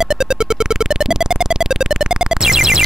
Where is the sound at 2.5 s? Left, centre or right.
Centre.